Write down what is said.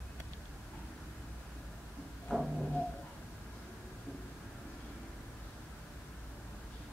(no speech)